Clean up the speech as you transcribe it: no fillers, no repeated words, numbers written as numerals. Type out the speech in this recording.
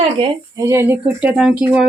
আগে এই যে লিকুইডটাতে আমি কীভাবে।